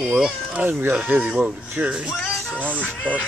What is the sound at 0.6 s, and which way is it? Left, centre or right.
Speech, right.